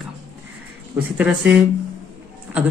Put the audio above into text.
उसी तरह से अगर।